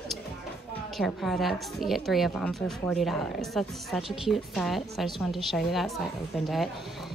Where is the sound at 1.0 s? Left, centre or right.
Centre.